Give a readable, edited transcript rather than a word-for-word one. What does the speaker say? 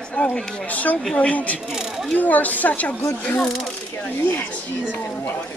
Oh, you are so brilliant. You are such a good girl. Yes, you are.